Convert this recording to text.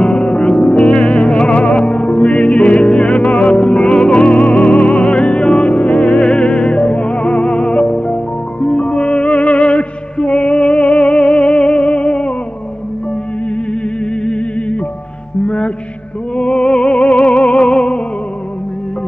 Без неба сменить не раз молодая дева. Мечтами, мечтами.